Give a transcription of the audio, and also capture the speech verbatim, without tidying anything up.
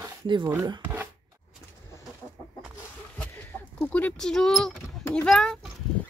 Des vols. Coucou les petits loups, on y va?